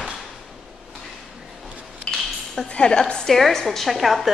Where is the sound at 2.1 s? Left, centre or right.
Left.